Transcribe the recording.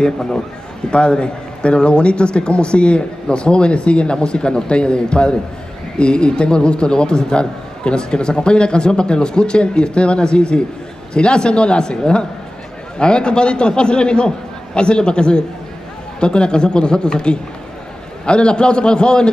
Cuando mi padre, pero lo bonito es que cómo sigue, los jóvenes siguen la música norteña de mi padre. Y tengo el gusto, lo voy a presentar, que nos acompañe una canción para que lo escuchen y ustedes van a decir si la hace o no la hace, ¿verdad? A ver, compadrito, pásale, mijo, pásale para que se toque una canción con nosotros aquí. A ver, el aplauso para el joven.